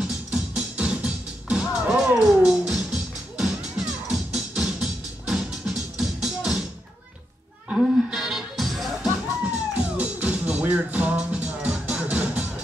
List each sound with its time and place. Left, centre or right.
0.0 s music: centre
7.7 s music: centre
9.8 s music: centre